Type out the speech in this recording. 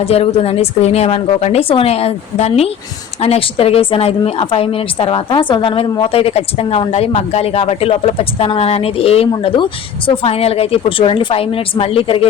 జరుగుతుందండి స్క్రీన్, ఏమనుకోకండి. సో దాన్ని నెక్స్ట్ తిరిగేసాను 5 మినిట్స్ తర్వాత. సో దాని మీద మూత అయితే ఖచ్చితంగా ఉండాలి, మగ్గాలి కాబట్టి లోపల పచ్చితనం అనేది ఏమి ఉండదు. సో ఫైనల్గా అయితే ఇప్పుడు చూడండి 5 మినిట్స్ మళ్ళీ తిరిగి.